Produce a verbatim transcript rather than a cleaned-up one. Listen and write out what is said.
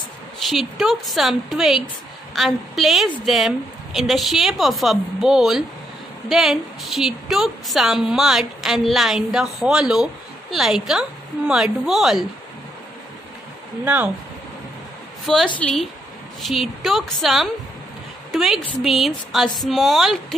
She took some twigs and placed them in the shape of a bowl. Then she took some mud and lined the hollow like a mud wall. Now, firstly, she took some twigs, means a small